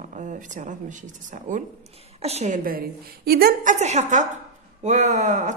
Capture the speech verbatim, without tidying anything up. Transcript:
افتراض ماشي تساؤل. الشاي البارد. إذا أتحقق. و.